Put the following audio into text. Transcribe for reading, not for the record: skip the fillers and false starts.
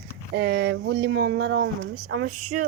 Bu limonlar olmamış ama şu.